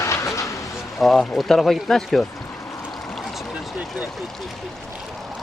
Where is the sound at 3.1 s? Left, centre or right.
Centre.